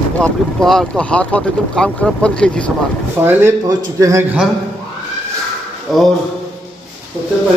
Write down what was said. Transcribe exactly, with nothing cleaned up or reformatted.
बाप रे बाप, तो हाथ वाथ एकदम काम करना बंद कर दी सामान। फाइनली पहुंच चुके हैं घर और सबसे पहले।